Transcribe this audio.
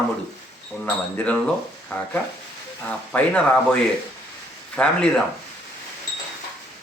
రాముడు ఉన్న మందిరంలో కాక ఆ పైన రాబోయే ఫ్యామిలీ రామ్.